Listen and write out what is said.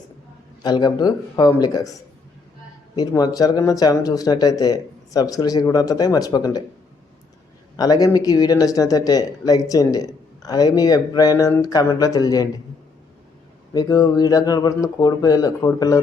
Welcome to homely cooks. మీరు మొదటిసారిగా నా ఛానల్ చూసినట్టయితే సబ్స్క్రైబ్ చేయకుండా అయితే మర్చిపోకండి. అలాగే మీకు ఈ వీడియో నచ్చినట్లయితే లైక్ చేయండి. అలాగే మీ అభిప్రాయాన్ని కామెంట్లో తెలియజేయండి. మీకు వీడియో కనపడుతున్న కోడి పిల్ల.